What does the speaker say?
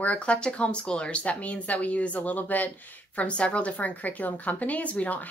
We're eclectic homeschoolers. That means that we use a little bit from several different curriculum companies. We don't